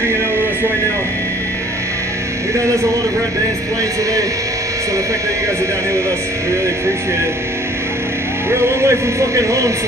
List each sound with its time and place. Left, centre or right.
8.5 s a man's voice: right